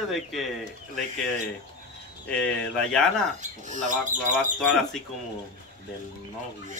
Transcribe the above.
De que Dayana la va a actuar así como del novio.